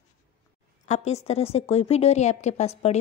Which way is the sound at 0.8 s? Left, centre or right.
Left.